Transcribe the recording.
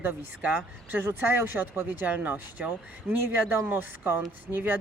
Środowiska, przerzucają się odpowiedzialnością, nie wiadomo skąd, nie wiadomo.